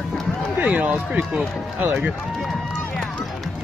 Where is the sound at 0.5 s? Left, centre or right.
Right.